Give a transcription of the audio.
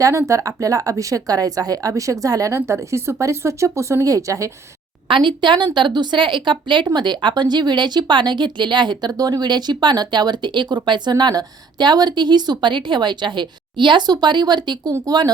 त्यानंतर आपल्याला अभिषेक करायचा आहे. अभिषेक झाल्यानंतर ही सुपारी स्वच्छ पुसून घ्यायची आहे. आणि त्यानंतर दुसऱ्या एका प्लेटमध्ये आपण जी विड्याची पानं घेतलेली आहेत, तर 2 विड्याची पानं, त्यावरती 1 रुपयाचं नाणं, त्यावरती ही सुपारी ठेवायची आहे. या सुपारीवरती कुंकवानं.